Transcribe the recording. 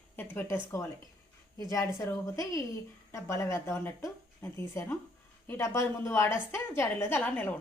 ఎత్తి పెట్టేసుకోవాలి. ఈ జాడి సరిపోతే ఈ డబ్బాలో వేద్దాం అన్నట్టు నేను తీసాను. ఈ డబ్బాలు ముందు వాడేస్తే జాడీలో అలా నిల్వ.